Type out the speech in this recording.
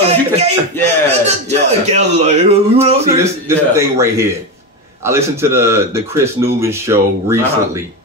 Yeah. See, this thing right here. I listened to the Chris Newman show recently.